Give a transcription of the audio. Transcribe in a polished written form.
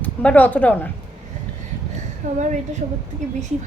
But অতটাও না। আমার এটা সবার থেকে বেশি।